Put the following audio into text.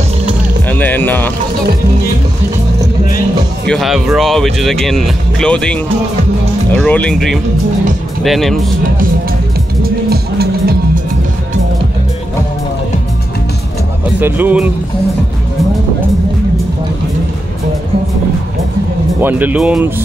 And then you have Raw, which is again clothing, a Rolling Dream, denims, a saloon, Wonderlooms.